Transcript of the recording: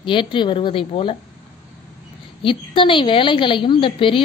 ஏற்றி வருவதை போல இத்தனை வேலைகளையும் இந்த பெரிய.